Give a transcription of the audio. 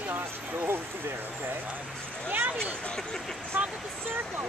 Not go over there, okay? Gabby, top of the circle.